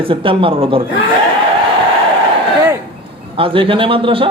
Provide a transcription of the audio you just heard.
তেল মারারও দরকার। আজ এখানে মাদ্রাসা।